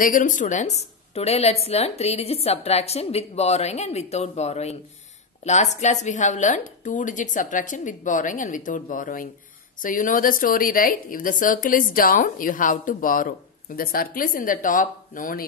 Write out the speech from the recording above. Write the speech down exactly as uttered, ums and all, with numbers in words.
Jai students, today let's learn three digit subtraction with borrowing and without borrowing. Last class we have learned two digit subtraction with borrowing and without borrowing. So you know the story, right? If the circle is down, you have to borrow. If the circle is in the top, no need.